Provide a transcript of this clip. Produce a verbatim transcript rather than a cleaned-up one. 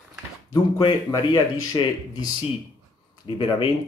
Dunque Maria dice di sì liberamente.